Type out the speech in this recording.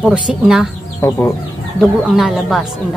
Pursi na. Opo. Dugo ang nalabas.